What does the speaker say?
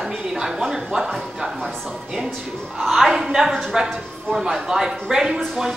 Meeting, I wondered what I had gotten myself into. I had never directed before in my life. Randy was going